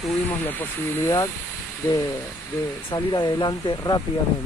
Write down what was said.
Tuvimos la posibilidad de salir adelante rápidamente.